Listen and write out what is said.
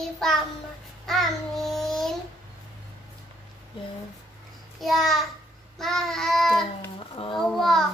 Amin. Ya. Ya Maha Ya Allah.